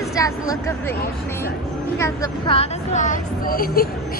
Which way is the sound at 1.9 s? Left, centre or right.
Centre.